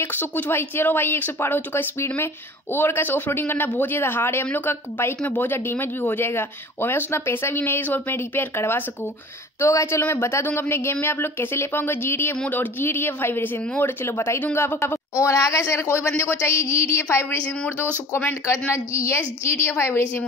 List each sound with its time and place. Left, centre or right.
0.0 s speech: left
18.7 s speech: left